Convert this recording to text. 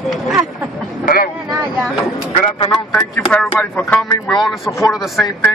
Hello. Good afternoon. Thank you for everybody for coming. We're all in support of the same thing.